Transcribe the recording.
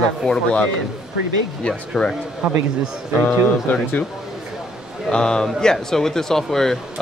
Affordable option. Pretty big? Yes, correct. How big is this? 32? 32. Yeah, so with this software,